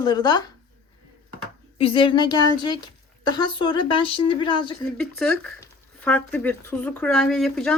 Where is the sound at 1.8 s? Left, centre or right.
Centre.